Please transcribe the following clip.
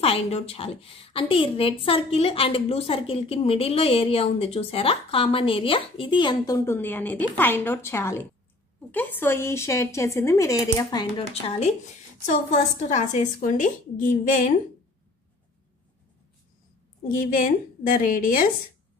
Find out చేయాలి. అంటే ఈ red circle and blue సర్కిల్కి మిడిల్లో ఏరియా ఉంది చూసారా, కామన్ ఏరియా, ఇది ఎంత ఉంటుంది అనేది ఫైండ్ అవుట్ చేయాలి. ఓకే, సో ఈ షేడ్ చేసింది మీరు area find out చేయాలి. So first రాసేసుకోండి, given the radius.